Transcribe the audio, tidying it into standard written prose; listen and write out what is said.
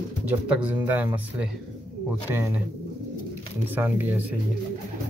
जब तक ज़िंदा है मसले होते हैं इन्हें, इंसान भी ऐसे ही है।